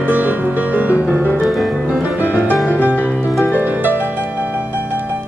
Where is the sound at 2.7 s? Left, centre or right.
Left.